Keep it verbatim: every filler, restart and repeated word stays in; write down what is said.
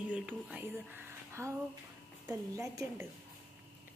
Your two eyes how the legend.